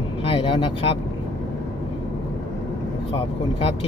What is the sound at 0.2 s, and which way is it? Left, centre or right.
Vehicle, left.